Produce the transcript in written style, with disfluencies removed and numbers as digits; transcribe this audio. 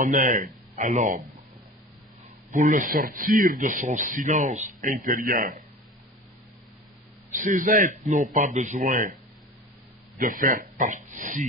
En aide à l'homme pour le sortir de son silence intérieur. Ces êtres n'ont pas besoin de faire partie.